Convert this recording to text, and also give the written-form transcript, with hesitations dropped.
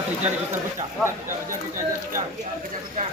40 45 50 50 50 50 50.